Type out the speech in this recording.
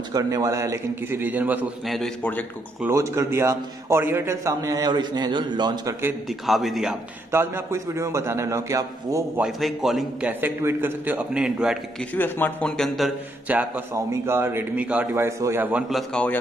करने वाला है, लेकिन किसी रीजन बस उसने जो इस प्रोजेक्ट को क्लोज कर दिया और एयरटेल सामने आया और इसने जो लॉन्च करके दिखा भी दिया। तो आज मैं आपको इस वीडियो में बताने वाला हूँ कि आप वो वाईफाई कॉलिंग कैसे एक्टिवेट कर सकते हो अपने एंड्रॉयड के किसी भी स्मार्टफोन के अंदर, चाहे आपका Xiaomi का, Redmi का डिवाइस हो या OnePlus का हो या।